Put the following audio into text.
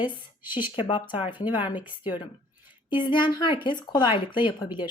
Şiş kebap tarifini vermek istiyorum. İzleyen herkes kolaylıkla yapabilir.